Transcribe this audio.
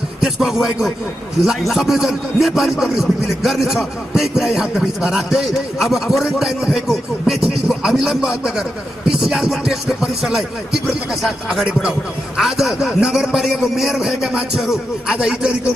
त्यसको अगुवाईको संयोजन नेपाली कङ्ग्रेस बीपीले गर्नेछ। त्यही कुरा यहाँको बीचमा राख्दै अब क्वारेन्टाइनमा भएको व्यक्तिको अविलम्ब अन्तर्गत PCR को टेस्टको परीक्षणलाई तीव्रताका साथ अगाडि बढाऊ। आज नगरपालिकाको मेयर भएका मान्छेहरू आज इटरीको।